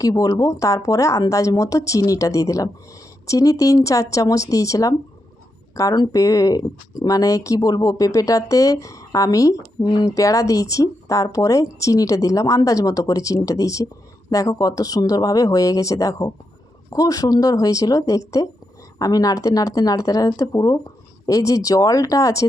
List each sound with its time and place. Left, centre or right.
0.0 s speech: left
9.8 s speech: left
10.1 s speech: left